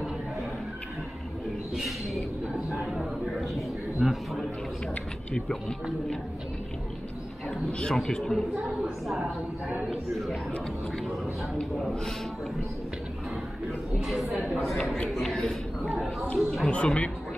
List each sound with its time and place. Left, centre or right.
1.8 s a sound: centre
4.0 s a sound: centre
5.3 s speech: centre
7.8 s a woman's voice: centre
14.0 s a woman's voice: centre
16.7 s speech: centre